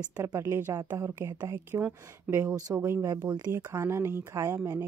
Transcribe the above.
बिस्तर पर ले जाता है और कहता है, क्यों बेहोश हो गई? वह बोलती है, खाना नहीं खाया मैंने।